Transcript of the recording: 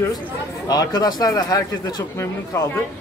Arkadaşlar da herkes de çok memnun kaldı.